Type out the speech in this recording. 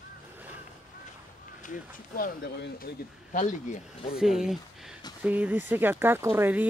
이게 축구하는 데고 이렇게 달리기. Sí, sí, dice que acá correría.